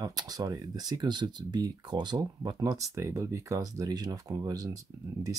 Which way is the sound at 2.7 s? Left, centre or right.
Right.